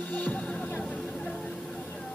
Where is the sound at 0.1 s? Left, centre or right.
Left.